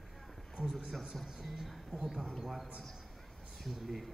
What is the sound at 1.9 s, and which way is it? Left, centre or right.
Speech, centre.